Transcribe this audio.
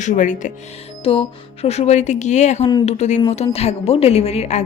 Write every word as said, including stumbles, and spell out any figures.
শ্বশুরবাড়িতে। তো শ্বশুরবাড়িতে গিয়ে এখন দুটো দিন মতন থাকবো ডেলিভারির আগে।